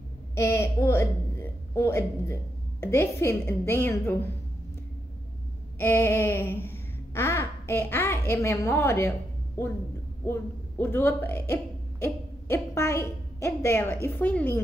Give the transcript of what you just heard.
Defendendo a memória o do pai é dela. E foi lindo.